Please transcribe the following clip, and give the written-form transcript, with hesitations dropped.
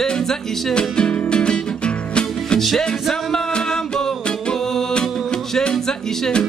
Sheedza Ishe, sheedza Mambo, sheedza Ishe.